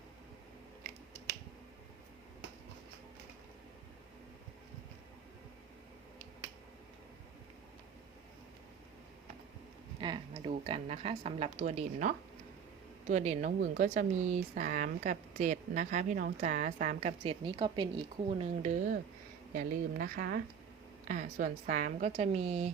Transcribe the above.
มาดูกันนะคะสำหรับตัวเด่นเนาะ ตัวเด่นน้องหวึงก็จะมี 3 กับ 7 นะคะ พี่น้องจ๋า3 กับ 7 นี้ก็เป็นอีกคู่หนึ่งเด้ออย่าลืมนะคะ ส่วน 3 ก็จะมี